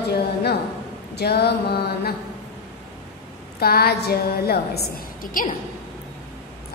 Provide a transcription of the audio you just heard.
जन, जमन, काजल, ऐसे, ठीक है ना।